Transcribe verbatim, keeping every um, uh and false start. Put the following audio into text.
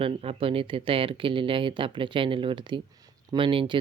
आपण इथे तयार केलेले आहेत आपल्या चॅनलवरती. मण्यांचे.